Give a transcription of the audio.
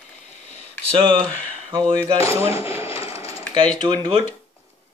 So, how are you guys doing? Guys doing good?